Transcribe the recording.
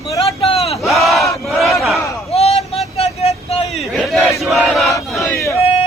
मराठा, लाख मराठा. कोण म्हणता देत नाही? घेतल्याशिवाय राहत नाही.